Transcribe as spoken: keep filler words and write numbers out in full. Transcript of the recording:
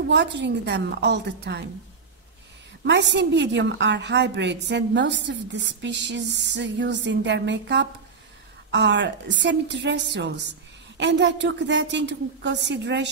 Watering them all the time. My Cymbidium are hybrids, and most of the species used in their makeup are semi-terrestrials, and I took that into consideration.